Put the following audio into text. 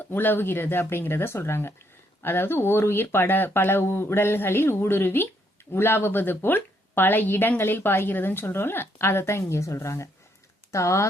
உலவுகிறது அப்படிங்கிறத சொல்றாங்க. அதாவது ஓர் உயிர் பல உடல்களில் ஊடுருவி உலாவுவது போல் பல இடங்களில் பாய்கிறதுன்னு சொல்றோம்ல, அதைத்தான் இங்கே சொல்றாங்க.